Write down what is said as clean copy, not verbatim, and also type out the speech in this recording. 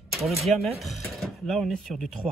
Pour le diamètre, là on est sur du 3.